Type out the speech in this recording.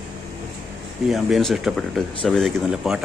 ഈ ആംബിയൻസ് ഇഷ്ടപ്പെട്ടിട്ട് സബിതയ്ക്ക് നല്ല പാട്ട്.